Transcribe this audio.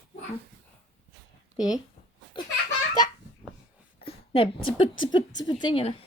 Ti. Cha. Nè, chiput, chiput, chiput ching na.